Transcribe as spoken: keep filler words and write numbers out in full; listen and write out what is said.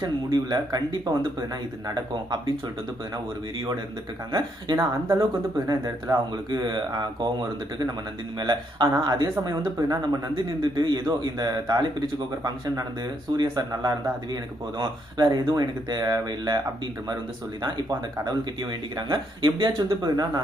முடிவுல கண்டிப்பா வந்து பார்த்தீங்கன்னா இது நடக்கும் அப்படின்னு சொல்லிட்டு வந்து பார்த்தீங்கன்னா ஒரு வெறியோட இருந்துட்டு இருக்காங்க. ஏன்னா அந்த அளவுக்கு வந்து பார்த்தீங்கன்னா இந்த இடத்துல அவங்களுக்கு கோவம் இருந்துட்டு இருக்கு நம்ம நந்தினி மேல. ஆனா அதே சமயம் வந்து பார்த்தீங்கன்னா நம்ம நந்தினி இருந்துட்டு ஏதோ இந்த தாலி பிரிச்சு கோக்குற ஃபங்க்ஷன் நடந்து சூர்யா சார் நல்லா இருந்தா அதுவே எனக்கு போதும், வேற எதுவும் எனக்கு தேவையில்லை அப்படின்ற மாதிரி வந்து சொல்லி தான் இப்போ அந்த கடவுள்கிட்டயும் வேண்டிக்கிறாங்க. எப்படியாச்சும் வந்து பார்த்தீங்கன்னா நான்